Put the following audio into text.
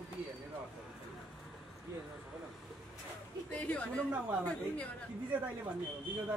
हेर्ने र अर्थ हुन्छ। सुनौँ न उहाँबाटै कि विजय दाइले भन्ने हो। विजय।